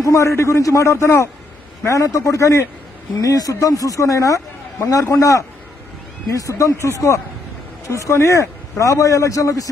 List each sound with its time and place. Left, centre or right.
0.0 s a man's voice: left